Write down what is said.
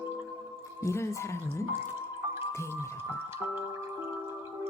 이런 사람은 대인이라고.